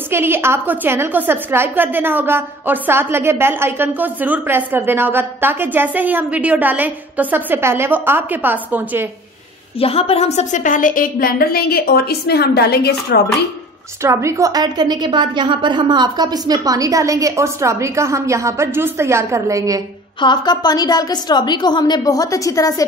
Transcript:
उसके लिए आपको चैनल को सब्सक्राइब कर देना होगा और साथ लगे बेल आइकन को जरूर प्रेस कर देना होगा ताकि जैसे ही हम वीडियो डालें तो सबसे पहले वो आपके पास पहुंचे। यहाँ पर हम सबसे पहले एक ब्लेंडर लेंगे और इसमें हम डालेंगे स्ट्रॉबेरी। स्ट्रॉबेरी को ऐड करने के बाद यहाँ पर हम हाफ कप इसमें पानी डालेंगे और स्ट्रॉबेरी का हम यहाँ पर जूस तैयार कर लेंगे। हाफ कप पानी डालकर स्ट्रॉबेरी को हमने बहुत अच्छी तरह से